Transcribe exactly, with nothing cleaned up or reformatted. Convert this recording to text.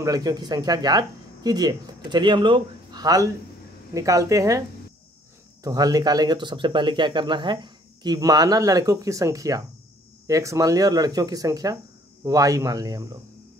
लड़कियों की संख्या ज्ञात कीजिए। तो चलिए हम लोग हल निकालते हैं। तो हल निकालेंगे तो सबसे पहले क्या करना है कि माना लड़कों की संख्या एक्स मान लिया और लड़कियों की संख्या वाई मान लिया हम लोग।